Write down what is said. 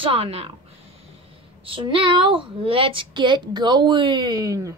On now. So now, let's get going.